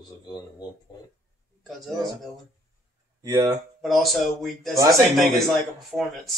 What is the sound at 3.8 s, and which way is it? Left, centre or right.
Speech, centre.